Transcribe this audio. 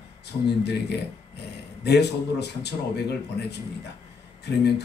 성도님들에게 내 손으로 3,500을 보내줍니다. 그러면.